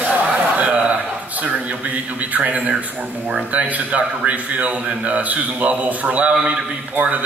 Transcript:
Considering you'll be training there at Fort Moore. And thanks to Dr. Rayfield and Susan Lovell for allowing me to be part of